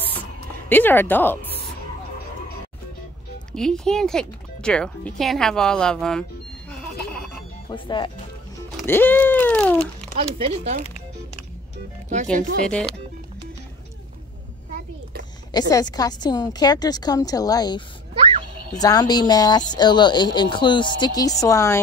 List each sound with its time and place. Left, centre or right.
0.7 s speech: centre
3.5 s speech: centre
7.7 s speech: centre
8.8 s speech: centre
10.1 s speech: right
12.6 s speech: centre
15.5 s speech: centre